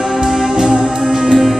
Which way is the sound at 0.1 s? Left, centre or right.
Right.